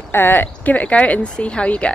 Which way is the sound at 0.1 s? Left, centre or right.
Left.